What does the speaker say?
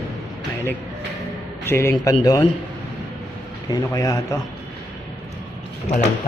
May ceiling fan doon. Sino kaya to? Walang.